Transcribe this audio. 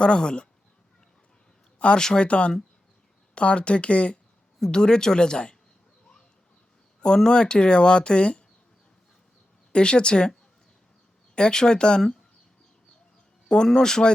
করা হলো, আর শয়তান তার থেকে দূরে চলে যায়। অন্য একটি রেওয়াতে এসেছে, এক শয়তান অন্য।